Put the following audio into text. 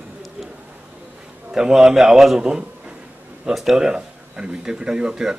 त्यामुळं आम्ही आवाज उठून रस्त्यावर येणार. आणि विद्यापीठाच्या बाबतीत.